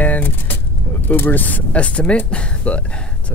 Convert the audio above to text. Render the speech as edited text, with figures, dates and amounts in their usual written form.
Uber's estimate, but it's